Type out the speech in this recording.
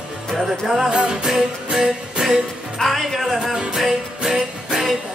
Gotta have faith, faith, faith. I gotta have faith, faith, faith.